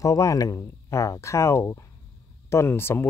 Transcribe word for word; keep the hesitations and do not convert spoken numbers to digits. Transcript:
เพราะว่าหนึ่งข้าว ต้นสมบูรณ์